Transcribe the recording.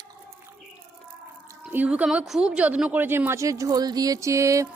ইউবিকা আমাকে খুব যত্ন করেছে, মাছের ঝোল দিয়েছে।